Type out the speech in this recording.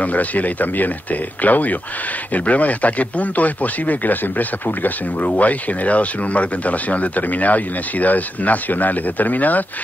Graciela y también Claudio, el problema de hasta qué punto es posible que las empresas públicas en Uruguay, generadas en un marco internacional determinado y en necesidades nacionales determinadas,